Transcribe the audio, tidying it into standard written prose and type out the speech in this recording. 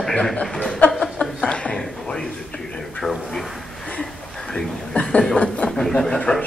I can't believe that you'd have trouble getting people in the field because they trust.